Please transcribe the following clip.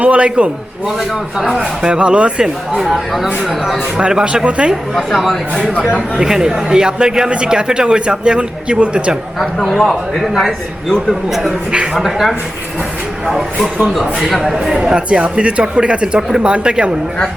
আসসালামু আলাইকুম। ওয়ালাইকুম আসসালাম। ভাই ভালো আছেন? আলহামদুলিল্লাহ ভালো। ভাইয়ের বাসা কোথায়? বাসা আমার এখানে বাসা। এখানে। এই আপনার গ্রামে যে ক্যাফেটা হয়েছে, আপনি এখন কি বলতে চান? একদম wow, very nice, beautiful, understand, খুব সুন্দর, ঠিক আছে। আচ্ছা, আপনি যে চটপটি খাচ্ছেন, চটপটির মানটা কেমন?